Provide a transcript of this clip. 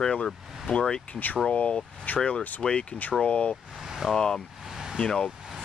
Trailer brake control, trailer sway control, you know,